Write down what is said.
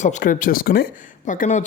Subscribe చేసుకుని పక్కన.